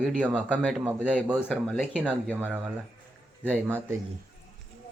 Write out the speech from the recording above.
વિડીયોમાં કમેન્ટમાં બધા બહુસરમાં લખી નાખજો મારા વાલા. જય માતાજી.